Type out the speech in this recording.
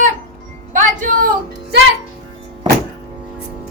बाजू.